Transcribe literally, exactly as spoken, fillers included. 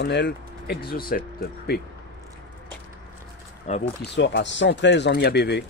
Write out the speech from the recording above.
Exocet P. Un veau qui sort à cent treize en I A B V.